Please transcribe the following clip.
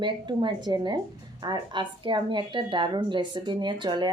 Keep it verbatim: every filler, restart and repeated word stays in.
Back to my channel. আর আজকে আমি একটা দারুণ রেসিপি নিয়ে চলে।